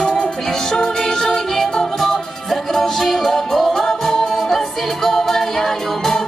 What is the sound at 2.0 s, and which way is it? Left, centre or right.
Music, centre.